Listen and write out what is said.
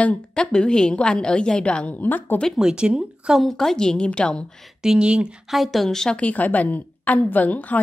Các biểu hiện của anh ở giai đoạn mắc Covid-19 không có gì nghiêm trọng. Tuy nhiên, 2 tuần sau khi khỏi bệnh, anh vẫn ho.